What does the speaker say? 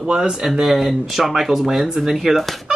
Was, and then Shawn Michaels wins, and then hear the.